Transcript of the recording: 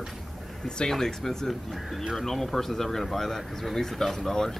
Insanely expensive. You're a normal person is ever going to buy that because they're at least $1,000.